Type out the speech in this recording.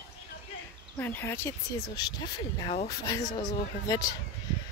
Man hört jetzt hier so Staffellauf, also so Wett.